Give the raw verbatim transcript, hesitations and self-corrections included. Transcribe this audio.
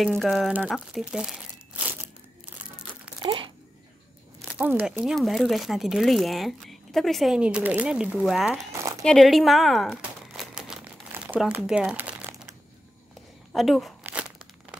Ke nonaktif deh. Eh, oh enggak, ini yang baru guys, nanti dulu ya. Kita periksa ini dulu. Ini ada dua, ini ada lima, kurang tiga. Aduh.